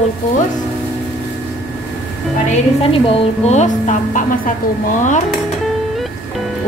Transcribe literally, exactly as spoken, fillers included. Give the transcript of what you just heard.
Ulkus. Pada irisan di bawah ulkus tampak massa tumor.